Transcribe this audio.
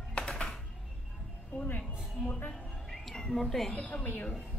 អូណែមុតណា មុតទេ គេធ្វើមកយើ។